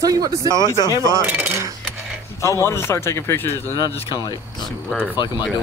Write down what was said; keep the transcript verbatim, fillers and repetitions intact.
Tell you what to say. Oh, what the fuck? I wanted to start taking pictures, and then I just kind of like, like, what the fuck am I doing?